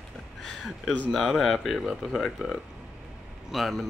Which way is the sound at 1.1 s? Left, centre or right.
Centre.